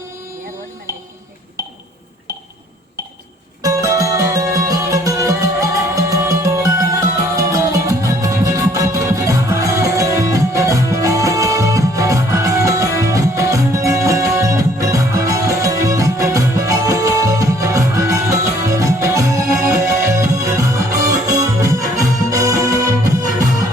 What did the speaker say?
(no speech)